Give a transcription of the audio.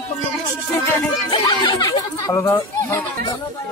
Hello.